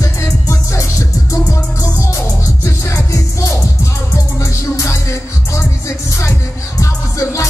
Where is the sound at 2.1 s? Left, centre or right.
Left.